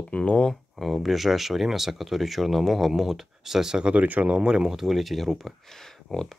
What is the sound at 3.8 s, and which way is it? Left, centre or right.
Speech, right.